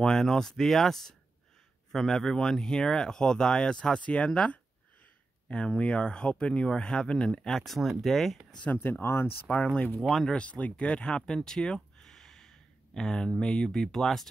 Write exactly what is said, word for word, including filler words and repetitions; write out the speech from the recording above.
Buenos dias from everyone here at Hodiah's Hacienda. And we are hoping you are having an excellent day. Something awe-inspiringly, wondrously good happened to you. And may you be blessed.